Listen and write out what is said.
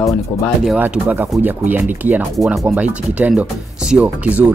Kwa baadhi ya watu mpaka kuja kuiandikia na kuona kwamba hichi kitendo sio kizuri.